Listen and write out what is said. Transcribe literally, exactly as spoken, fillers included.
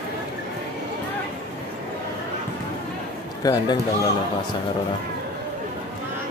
Gandeng tanggane Fasha karo Rafa.